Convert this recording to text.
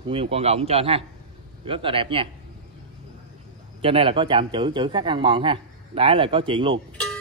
Nguyên một con rồng trên ha, rất là đẹp nha. Trên đây là có chạm chữ, chữ khắc ăn mòn ha. Đáy là có chuyện luôn.